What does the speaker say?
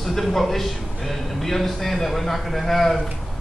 It's a difficult issue, and we understand that we're not gonna have.